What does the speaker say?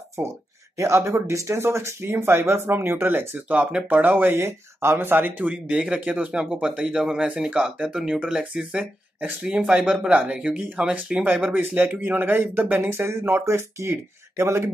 4। ठीक है, आप देखो distance of extreme fibre from neutral axis, तो आपने पढ़ा हुआ है ये, आपने सारी थ्योरी देख रखी है, तो उसमें आपको पता ही जब हम ऐसे निकालते हैं तो न्यूट्रल एक्सिस से एक्सट्रीम फाइबर पर आ रहे हैं, क्योंकि हम एक्सट्रीम फाइबर पे इसलिए आए क्योंकि इन्होंने कहा if the bending stress is not to exceed, क्या मतलब कि।